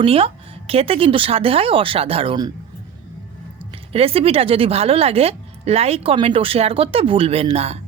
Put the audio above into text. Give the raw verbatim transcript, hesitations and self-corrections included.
খেতে কিন্তু স্বাদে হয় অসাধারণ। রেসিপিটা যদি ভালো লাগে, লাইক, কমেন্ট ও শেয়ার করতে ভুলবেন না।